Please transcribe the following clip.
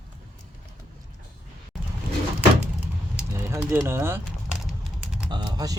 네, 현재는 화신.